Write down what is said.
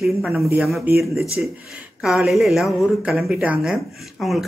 Clean பண்ண முடியாமல் அப்படியே இருந்துச்சு. காலையில் எல்லாம் ஊருக்கு கிளம்பிட்டாங்க. அவங்களுக்கு.